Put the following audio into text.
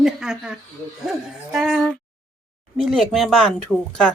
มีเลขแม่บ้านถูกค่ะ